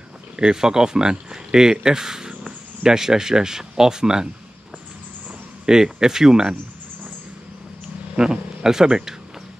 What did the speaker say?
A fuck off man. A F dash dash dash off man. A F U man. No, alphabet.